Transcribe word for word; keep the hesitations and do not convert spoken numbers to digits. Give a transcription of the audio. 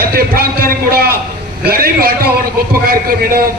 ప్రతి ప్రాంతానికి కూడా గరీబ్ హఠావ్ అనే గొప్ప కార్యక్రమం.